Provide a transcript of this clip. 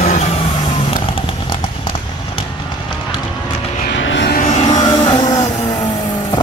(no speech)